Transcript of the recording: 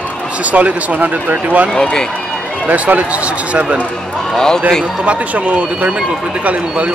Systolic is 131. Diastolic is 67. Then automatic siya mo determine kung critical imong value.